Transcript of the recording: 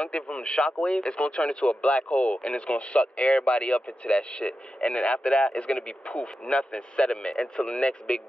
From the shockwave, it's gonna turn into a black hole and it's gonna suck everybody up into that shit. And then after that, it's gonna be poof, nothing, sediment until the next big.